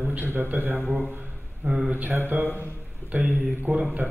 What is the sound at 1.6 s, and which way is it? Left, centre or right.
Speech, centre.